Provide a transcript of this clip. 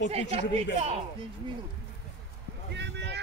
Podpuścił, żeby uderzył. 5 minut.